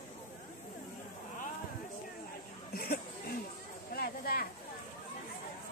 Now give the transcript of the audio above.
过来，仔仔。